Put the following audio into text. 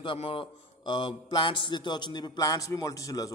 ଆମ ପ୍ଲାଣ୍ଟସ୍ ଯେତେ ଅଛନ୍ତି, ଏବେ ପ୍ଲାଣ୍ଟସ୍ ବି ମଲ୍ଟି ସେଲୁଲାର।